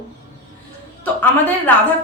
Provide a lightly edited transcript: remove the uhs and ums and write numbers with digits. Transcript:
তো আমাদের রাধা।